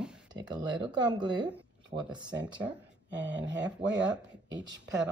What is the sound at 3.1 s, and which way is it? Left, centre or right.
Speech, right.